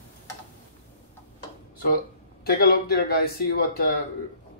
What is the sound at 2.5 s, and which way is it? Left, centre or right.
Speech, left.